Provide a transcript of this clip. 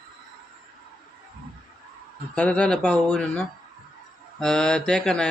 कसं झालं भाऊ बहिणींनो? ते का नाही.